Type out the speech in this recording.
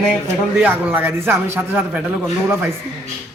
Petrol দিয়ে আগুন লাগাই দিছে। আমি সাথে সাথে পেট্রোলের গন্ধগুলো পাইছি।